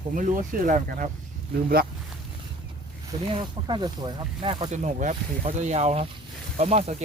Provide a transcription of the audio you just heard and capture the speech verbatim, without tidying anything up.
ผมไม่รู้ว่าชื่ออะไรเหมือนกันครับ ลืมไปละ ตัวนี้ค่อนข้างจะสวยครับ หน้าเขาจะโหนกครับหูเขาจะยาวครับประมาณสังเกต